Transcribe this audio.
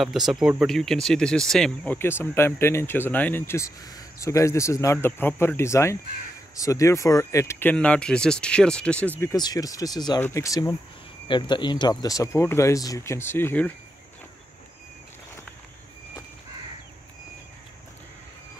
Of the support, but you can see this is same. Okay, sometime 10 inches, 9 inches. So guys, this is not the proper design, so therefore it cannot resist shear stresses, because shear stresses are maximum at the end of the support. Guys, you can see here.